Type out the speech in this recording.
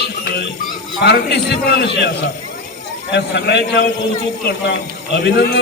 Participant जे आसा, ह्या सगळ्यांचें हांव कौतूक करता, अभिनंदन.